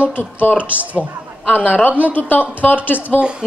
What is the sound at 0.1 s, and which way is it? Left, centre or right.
Speech, left.